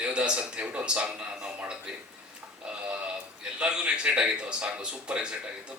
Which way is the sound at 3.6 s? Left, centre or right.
Right.